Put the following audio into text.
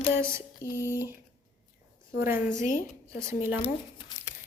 Hernandez i Florenzi z AC Milanu.